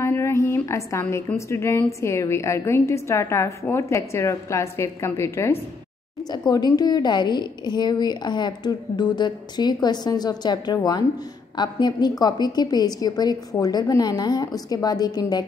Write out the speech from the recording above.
Rahim. Assalamu alaikum students. Here we are going to start our fourth lecture of class 5th computers. According to your diary, here we have to do the three questions of chapter 1. आपने अपनी copy के page के ऊपर एक folder बनाना है, उसके बाद एक इंडेक्स।